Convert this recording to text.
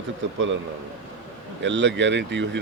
ತಪ್ಪಲ್ಲ ನಾನು. ಎಲ್ಲ ಗ್ಯಾರಂಟಿ ಯೋಜನೆ.